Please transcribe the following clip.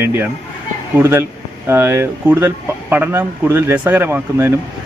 വേണ്ടിയാണ്. കൂടുതൽ പഠനം കൂടുതൽ രസകരമാക്കുന്നതിനും.